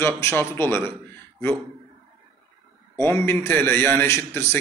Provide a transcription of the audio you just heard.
166 doları ve 10.000 TL yani eşittir.